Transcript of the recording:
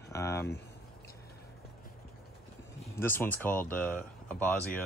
This one's called Abazia.